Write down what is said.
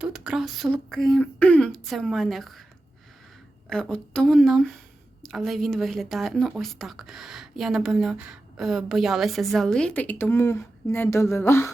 Тут красулки, це в мене Отона, але він виглядає, ну, ось так. Я, напевно, боялася залити і тому не долила.